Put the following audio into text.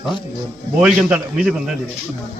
బోల్కింత మీది బందండి.